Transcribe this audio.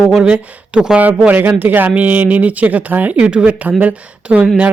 করবে। তো করার পর এখান থেকে আমি নিয়ে নিচ্ছি একটা ইউটিউবের থাম্বনেল। তো নেওয়ার।